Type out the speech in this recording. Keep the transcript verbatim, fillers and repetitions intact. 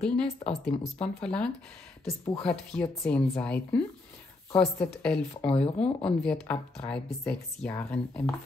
Vogelnest aus dem Usborne Verlag. Das Buch hat vierzehn Seiten, kostet elf Euro und wird ab drei bis sechs Jahren empfohlen.